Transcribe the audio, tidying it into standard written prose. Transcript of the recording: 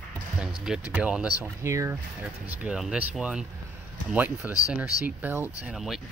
Everything's good to go on this one here. Everything's good on this one. I'm waiting for the center seat belt, and I'm waiting